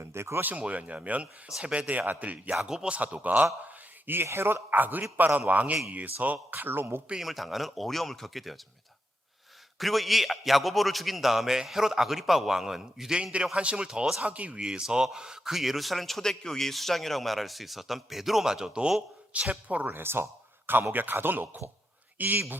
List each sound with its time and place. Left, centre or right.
0.0 s speech: right
0.4 s speech: right
2.6 s speech: centre
2.9 s speech: right
7.2 s a man's voice: centre
9.7 s a man's voice: centre; by 20.0 s right
20.0 s speech: right